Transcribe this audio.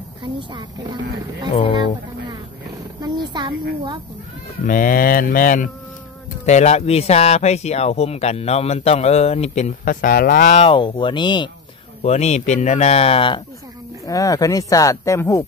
ຄະນິດສາດກໍຕ່າງຫາກ ພາສາລາວກໍຕ່າງຫາກ ມັນມີສາມຫົວພຸ້ນ. ແມ່ນ ແມ່ນ ແຕ່ລະວິຊາໃຜຊິເອົາໂຮມກັນເນາະ ມັນຕ້ອງ ນີ້ເປັນພາສາລາວ ຫົວນີ້ ຫົວນີ້ເປັນອັນນ່າ ວິຊາຄະນິດສາດ ຄະນິດສາດ ແຕ້ມຮູບ